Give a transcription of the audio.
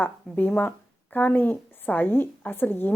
భీమా. కానీ సాయి, అసలు ఏం